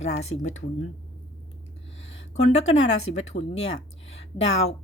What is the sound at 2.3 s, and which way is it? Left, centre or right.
Speech, left.